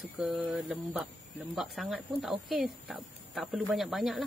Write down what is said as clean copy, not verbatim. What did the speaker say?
Suka lembap. Lembap sangat pun tak okey. Tak perlu banyak-banyak lah.